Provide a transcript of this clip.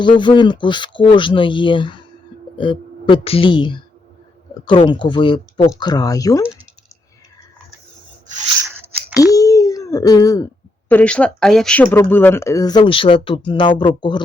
Половинку з кожної петлі кромкової по краю. І перейшла, а якщо б робила, залишила тут на обробку.